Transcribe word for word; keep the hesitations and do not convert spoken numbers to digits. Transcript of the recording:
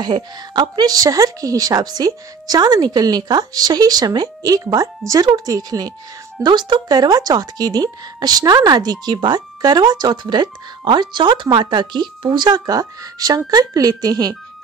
है। अपने शहर के हिसाब से चांद निकलने का सही समय एक बार जरूर देख लें। दोस्तों, करवा चौथ के दिन स्नान आदि के बाद करवा चौथ व्रत और चौथ माता की पूजा का संकल्प लेते हैं।